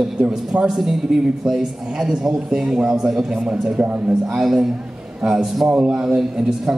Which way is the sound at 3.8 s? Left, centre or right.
Right.